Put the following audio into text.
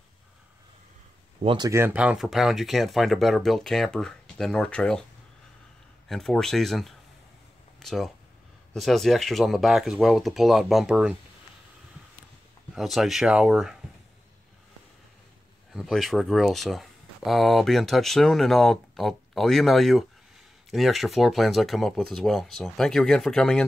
Once again, pound for pound, you can't find a better built camper than North Trail and 4 Season. So this has the extras on the back as well with the pull-out bumper and outside shower and the place for a grill. So I'll be in touch soon, and I'll email you any extra floor plans I come up with as well. So thank you again for coming in.